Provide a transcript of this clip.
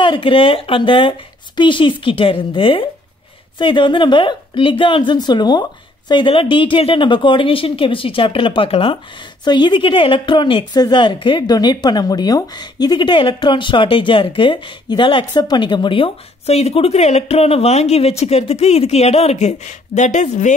இருக்கிற அந்த ஸ்பீஷீஸ் கிட்ட இருந்து, ஸோ இதை வந்து நம்ம லிகான்ஸ்ன்னு சொல்லுவோம். ஸோ இதெல்லாம் டீட்டெயில்டாக நம்ம கோஆர்டினேஷன் கெமிஸ்ட்ரி சாப்டரில் பார்க்கலாம். ஸோ இதுக்கிட்ட எலக்ட்ரான் எக்ஸஸாக இருக்குது, டொனேட் பண்ண முடியும். இதுக்கிட்ட எலக்ட்ரான் ஷார்ட்டேஜாக இருக்குது, இதால் அக்செப்ட் பண்ணிக்க முடியும். ஸோ இது கொடுக்குற எலக்ட்ரானை வாங்கி வச்சுக்கிறதுக்கு இதுக்கு இடம் இருக்குது. That is.